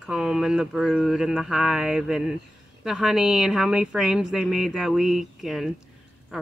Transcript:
Comb and the brood and the hive and the honey and how many frames they made that week, and or